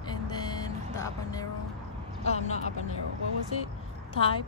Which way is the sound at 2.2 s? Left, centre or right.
Centre.